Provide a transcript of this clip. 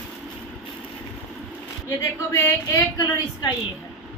ये देखो बे, एक कलर इसका ये है।